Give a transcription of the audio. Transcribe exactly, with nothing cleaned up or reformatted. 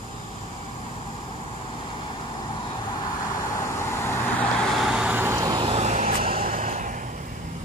(no speech)